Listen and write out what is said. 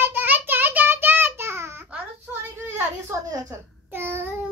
अरे सोने क्यों नहीं जा रही है? सोने जा चल।